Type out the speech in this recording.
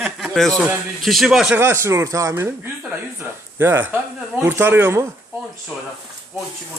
En son kişi başı kaç lira olur tahminim? 100 lira, 100 lira. Ya. Tabii canım, 10 Kurtarıyor mu? 10 kişi olacak. 10 kişi.